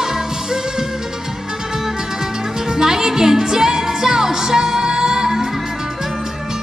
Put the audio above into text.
来一点尖叫声。